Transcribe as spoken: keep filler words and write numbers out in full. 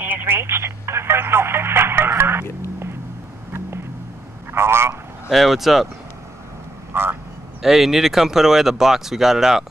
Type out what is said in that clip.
Is reached. Hello? Hey, what's up? Hi. Hey, you need to come put away the box. We got it out.